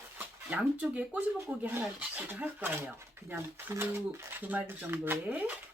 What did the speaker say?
양쪽에 꼬집어꼬기 하나씩 할 거예요. 그냥 두 마리 정도의.